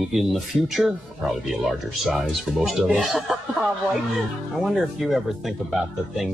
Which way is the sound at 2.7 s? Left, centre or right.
Right.